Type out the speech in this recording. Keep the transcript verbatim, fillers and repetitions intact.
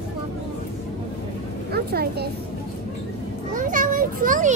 I'll try this. What I will try.